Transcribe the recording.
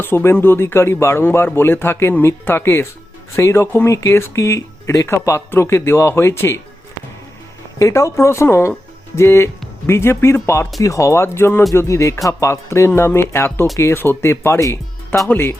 শুভেন্দু অধিকারী বারংবার বলে থাকেন মিথ্যা কেস, সেই রকমই কেস কি রেখা পাত্রকে দেওয়া হয়েছে? এটাও প্রশ্ন যে বিজেপির প্রার্থী হওয়ার জন্য যদি রেখা পাত্রের নামে এত কেস হতে পারে, তাহলে